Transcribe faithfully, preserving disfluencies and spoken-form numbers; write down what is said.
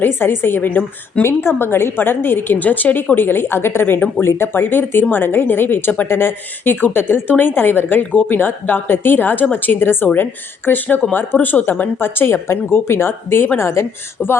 சரி செய்ய வேண்டும், மின் கம்பங்களில் படர்ந்து இருக்கின்ற செடி கொடிகளை அகற்ற வேண்டும் உள்ளிட்ட பல்வேறு தீர்மானங்கள் நிறைவேற்றப்பட்டன. இக்கூட்டத்தில் துணைத் தலைவர்கள் கோபிநாத், டாக்டர் தி ராஜமச்சேந்திர சோழன், கிருஷ்ணகுமார், புருஷோத்தமன், பச்சையப்பன், கோபிநாத், தேவநாதன்.